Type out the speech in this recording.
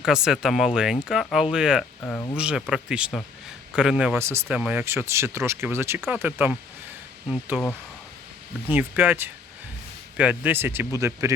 Касета маленька, але вже практично коренева система, якщо ще трошки зачекати там, то днів 5, 5-10 і буде.